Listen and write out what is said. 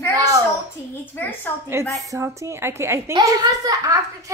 Very salty. It's very salty. It's salty. I think it has the aftertaste.